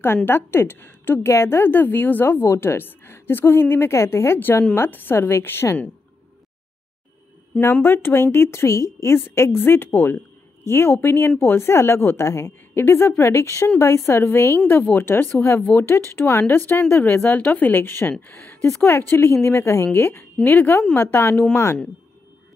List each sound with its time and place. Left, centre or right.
0.0 s a woman's voice: left
7.8 s a woman's voice: left
12.3 s speech: left
12.7 s a woman's voice: left